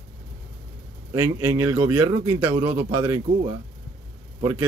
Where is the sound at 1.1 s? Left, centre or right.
Centre.